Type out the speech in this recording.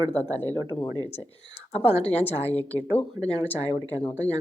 എടുത്താൽ തലയിലോട്ട് മൂടി വെച്ചേ. അപ്പോൾ എന്നിട്ട് ഞാൻ ചായയൊക്കെ ഇട്ടു. എന്നിട്ട് ഞങ്ങൾ ചായ കുടിക്കാൻ നോക്കി. ഞാൻ.